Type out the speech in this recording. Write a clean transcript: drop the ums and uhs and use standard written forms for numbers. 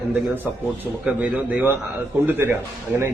എന്തെങ്കിലും സപ്പോർട്ട്സും ഒക്കെ വരും, ദൈവം കൊണ്ടുതരികയാണ്. അങ്ങനെ.